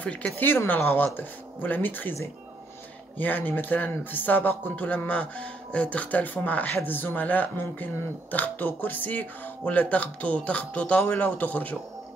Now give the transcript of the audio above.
في الكثير من العواطف، vous la maîtrisez. يعني مثلا في السابق كنتوا لما تختلفوا مع أحد الزملاء ممكن تخبطوا كرسي ولا تخبطوا طاولة وتخرجوا.